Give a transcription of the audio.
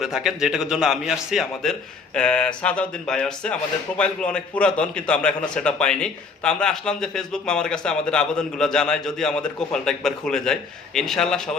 থাকেন, যেটার জন্য আমি আসছি। আমাদের সাজাউদ্দিন ভাই আসছে। আমাদের প্রোফাইলগুলো অনেক পুরাতন, কিন্তু আমরা এখনো সেটা পাইনি। তো আমরা আসলাম যে ফেসবুক মামার কাছে আমাদের আবেদনগুলো জানাই, যদি আমাদের কপালটা একবার খুলে যায় ইনশাআল্লাহ। সবাই।